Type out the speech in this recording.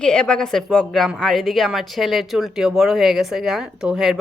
অ্যাবাকাসের programme. আর এদিকে আমার ছেলের চুলটিও বড় হয়ে গেছে গা, তো হের।